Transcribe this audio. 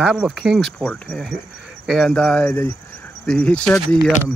Battle of Kingsport. And he said the